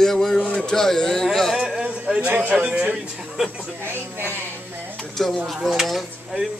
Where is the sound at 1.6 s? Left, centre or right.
Centre.